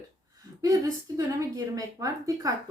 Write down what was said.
Bir riskli döneme girmek var. Dikkatli.